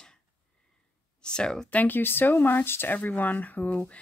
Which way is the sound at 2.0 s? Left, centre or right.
Left.